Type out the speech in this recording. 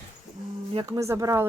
Як ми забрали.